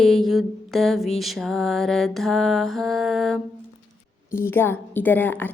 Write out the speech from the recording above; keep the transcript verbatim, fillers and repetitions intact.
ಯುದ್ಧ ವಿಶಾರದಾಃ. ಈಗ ಇದರ.